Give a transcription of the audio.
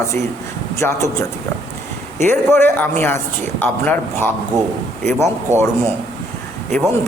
রাশির জাতক জাতিকা। এরপরে আমি আসছি আপনার ভাগ্য এবং কর্ম এবং।